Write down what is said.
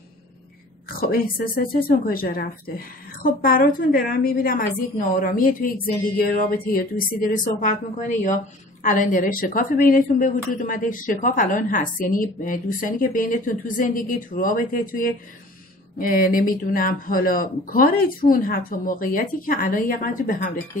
خب احساساتتون کجا رفته؟ خب براتون دارم می‌بینم از یک ناآرامی توی یک زندگی، رابطه یا دوستی داره صحبت می‌کنه، یا الان داره شکاف بینتون به وجود اومده. شکاف الان هست، یعنی دوستانی که بینتون تو زندگی، تو رابطه، توی نمی‌دونم حالا کارتون، حتی موقعیتی که الان یه قدر به هم ریختگی.